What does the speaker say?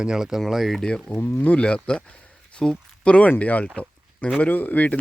ഞളക്കങ്ങളോ idea ഒന്നുമില്ലാത്ത super വണ്ടി Alto. നിങ്ങളൊരു വീട്ടിൽ.